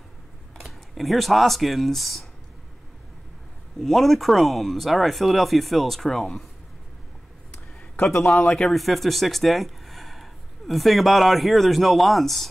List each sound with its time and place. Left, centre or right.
0.6 s speech: centre
3.8 s speech: centre
7.5 s a sound: left
8.2 s speech: centre